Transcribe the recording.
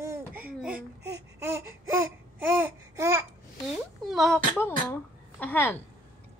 Mahakbang oh. Ahem.